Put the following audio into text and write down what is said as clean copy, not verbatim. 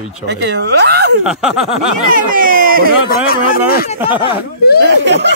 Bicho, es que yo. ¡Ah! Mírame. Otra vez, otra vez.